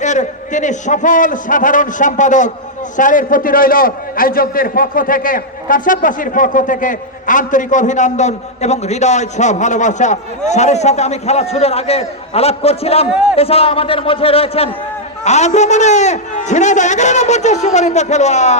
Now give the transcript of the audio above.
এর তিনি সফল সাধারণ সম্পাদক। স্যারের প্রতি রইল আয়োজকদের পক্ষ থেকে, কারসাতবাসীর পক্ষ থেকে আন্তরিক অভিনন্দন এবং হৃদয় ছোঁয়া ভালোবাসা। স্যারের সাথে আমি খেলা শুরুর আগে আলাপ করছিলাম। এছাড়া আমাদের মধ্যে রয়েছেন আক্রমণে ঝিনাইদহ 11 নম্বর জার্সি পরিহিত খেলোয়াড়।